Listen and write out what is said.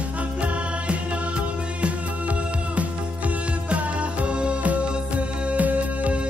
I'm flying over you. Goodbye, horses.